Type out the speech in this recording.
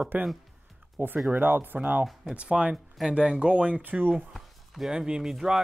Pin. We'll figure it out. For now, it's fine. And then going to the NVMe drive.